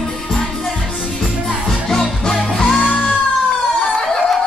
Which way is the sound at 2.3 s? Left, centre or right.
Centre.